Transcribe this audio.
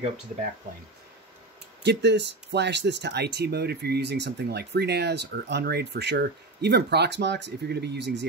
Go up to the backplane. Get this, flash this to IT mode if you're using something like FreeNAS or Unraid for sure. Even Proxmox if you're going to be using